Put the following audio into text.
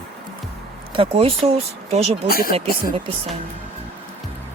Какой соус, тоже будет написан в описании.